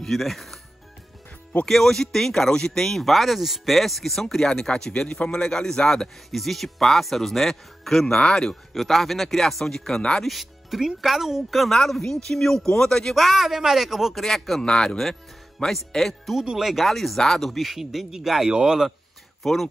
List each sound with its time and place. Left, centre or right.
0.0 s speech: centre
1.7 s speech: centre
8.2 s speech: centre
8.7 s speech: centre
13.1 s speech: centre
14.2 s speech: centre
16.3 s speech: centre
19.4 s speech: centre